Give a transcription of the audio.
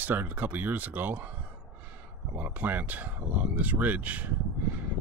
Started a couple years ago. I want to plant along this ridge.